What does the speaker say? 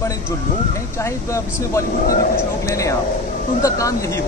बड़े जो लोग हैं, चाहे इसमें बॉलीवुड के भी कुछ लोग ले लें आप, तो उनका काम यही।